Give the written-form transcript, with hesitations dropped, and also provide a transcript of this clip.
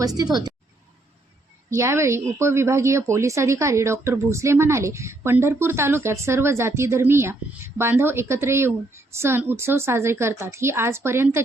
उपस्थित होते. यावेळी उपविभागीय पोलीस अधिकारी डॉक्टर भोसले म्हणाले, पंढरपूर तालुक्यात सर्व जातीधर्मीय बांधव एकत्र येऊन सण उत्सव साजरे करतात. ही आजपर्यंत.